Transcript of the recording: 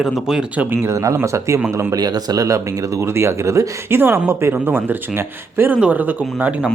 பேருந்து போயிருச்சு அப்படிங்கிறதுனால நம்ம சத்தியமங்கலம் வழியாக செல்லலை அப்படிங்கிறது உறுதியாகிறது. இதுவும் நம்ம பேருந்து வந்துருச்சுங்க. பேருந்து வர்றதுக்கு முன்னாடி நம்ம